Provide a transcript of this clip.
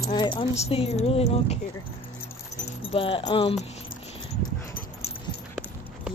I honestly really don't care. But.